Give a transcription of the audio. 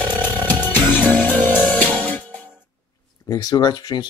Jak słychać, przeniosłem